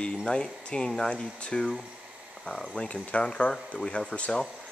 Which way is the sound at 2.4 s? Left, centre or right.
Centre.